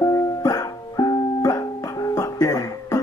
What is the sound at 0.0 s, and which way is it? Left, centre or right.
Music, left.